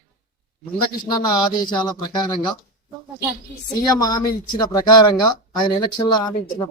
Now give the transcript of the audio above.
మందకృష్ణన్న ఆదేశాల ప్రకారంగా, సీఎం హామీ ఇచ్చిన ప్రకారంగా, ఆయన ఎలక్షన్లో హామీ ఇచ్చిన.